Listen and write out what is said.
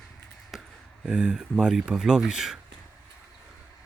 Marii Pawlowicz.